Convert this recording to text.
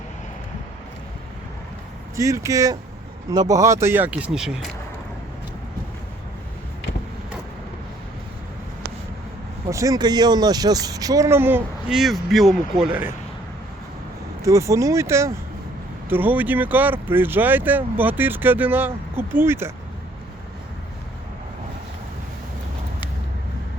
Тільки набагато якісніший. Машинка є у нас зараз в чорному і в білому кольорі. Телефонуйте, торговий дім «Ікар», приїжджайте, Богатирська 1А, купуйте.